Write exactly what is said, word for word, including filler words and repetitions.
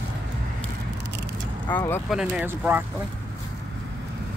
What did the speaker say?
All up under there is broccoli.